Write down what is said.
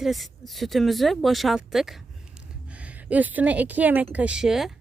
Sütümüzü boşalttık. Üstüne 2 yemek kaşığı.